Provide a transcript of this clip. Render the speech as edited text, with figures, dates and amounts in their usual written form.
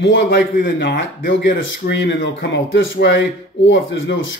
More likely than not, they'll get a screen and they'll come out this way, or if there's no